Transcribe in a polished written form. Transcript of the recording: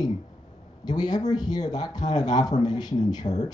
Do we ever hear that kind of affirmation in church?